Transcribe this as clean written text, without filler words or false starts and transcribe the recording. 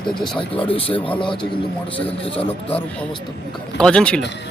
যে সাইকেল আরোহী সে ভালো আছে, কিন্তু মোটর সাইকেল যে চালক তার অবস্থা খুবই খারাপ। কজন ছিল?